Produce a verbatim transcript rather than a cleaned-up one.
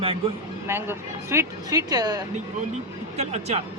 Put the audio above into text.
Mango. Mango sweet sweet. नहीं, only pickle अचार.